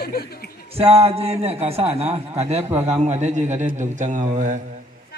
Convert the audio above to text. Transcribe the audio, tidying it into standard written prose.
Sa ji ne ka sa na, ka de program ka de ji ka de duk chang we.